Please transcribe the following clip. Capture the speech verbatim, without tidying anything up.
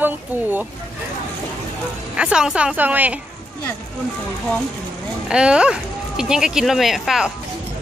บิ่งปู อ่ะสองสองสองแม่ เนี่ยจะปุ่นปูท้องกินเลย เออ กินยังก็กินแล้วแม่เฝ้า